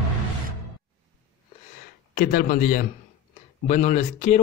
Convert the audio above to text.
¿Qué tal, pandilla? Bueno, les quiero